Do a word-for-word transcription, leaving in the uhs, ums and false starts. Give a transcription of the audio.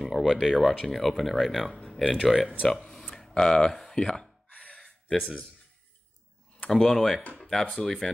Or what day you're watching it, open it right now and enjoy it. So, uh, yeah, this is, I'm blown away. Absolutely fantastic.